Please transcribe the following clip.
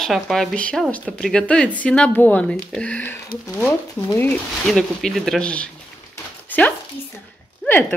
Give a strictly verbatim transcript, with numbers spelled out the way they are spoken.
Пообещала, что приготовит синнабоны. Вот мы и накупили дрожжи. Все? Это.